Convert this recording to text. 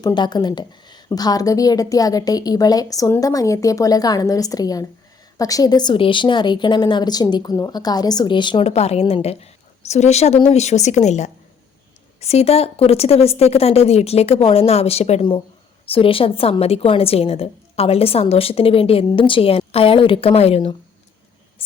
ഉണ്ടാക്കുന്നുണ്ട്. ഭാർഗവി ഏടത്തിയാകട്ടെ ഇവളെ സ്വന്തം അനിയത്തിയെ പോലെ കാണുന്ന ഒരു സ്ത്രീയാണ്. പക്ഷേ ഇത് സുരേഷിനെ അറിയിക്കണമെന്ന് അവർ ചിന്തിക്കുന്നു. ആ കാര്യം സുരേഷിനോട് പറയുന്നുണ്ട്. സുരേഷ് അതൊന്നും വിശ്വസിക്കുന്നില്ല. സീത കുറച്ച് ദിവസത്തേക്ക് തന്റെ വീട്ടിലേക്ക് പോകണമെന്ന് ആവശ്യപ്പെടുമ്പോൾ സുരേഷ് അത് സമ്മതിക്കുകയാണ് ചെയ്യുന്നത്. അവളുടെ സന്തോഷത്തിന് വേണ്ടി എന്തും ചെയ്യാൻ അയാൾ ഒരുക്കമായിരുന്നു.